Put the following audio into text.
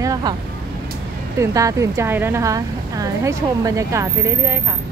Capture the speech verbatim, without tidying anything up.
นี่แหละค่ะ ตื่นตาตื่นใจแล้วนะคะให้ชมบรรยากาศไปเรื่อยๆค่ะ